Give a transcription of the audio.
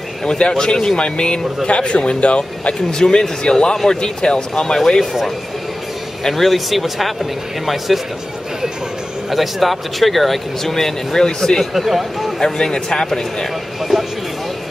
And without changing my main capture window, I can zoom in to see a lot more details on my waveform and really see what's happening in my system. As I stop the trigger, I can zoom in and really see everything that's happening there.